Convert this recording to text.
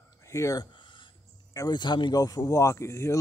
Here, every time you go for a walk, you hear